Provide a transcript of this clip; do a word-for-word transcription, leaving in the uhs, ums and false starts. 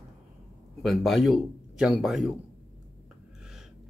粉白釉、酱白釉。